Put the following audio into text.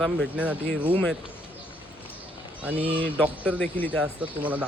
आराम भेटण्यासाठी रूम आहेत आणि डॉक्टर देखील इथे असतात. तुम्हाला.